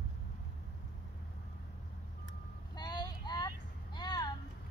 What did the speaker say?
KXM.